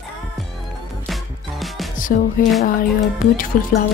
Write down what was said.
So here are your beautiful flowers.